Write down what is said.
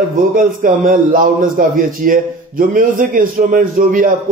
Vocals कम है, loudness काफी अच्छी है। जो म्यूजिक इंस्ट्रूमेंट्स जो भी आपको